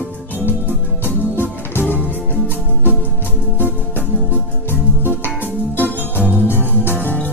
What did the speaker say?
(no speech)